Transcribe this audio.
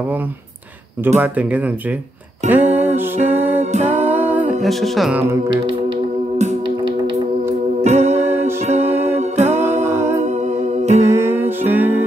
Yabo, njengoba kade ngenza nje esheta eshesha ngami impilo. Esheta.